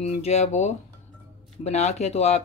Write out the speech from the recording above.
जो है वो बना के तो आप।